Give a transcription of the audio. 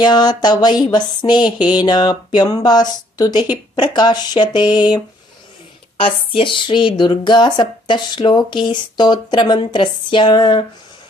तवैव स्नेहेनाप्यम्बा स्तुतिः प्रकाश्यते। अस्य श्रीदुर्गासप्तश्लोकी स्तोत्रमन्त्रस्य।